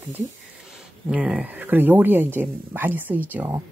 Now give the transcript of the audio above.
예, 그리고 요리에 이제 많이 쓰이죠.